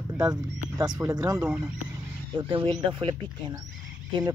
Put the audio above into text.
das folhas grandonas. Eu tenho ele da folha pequena. Porque meu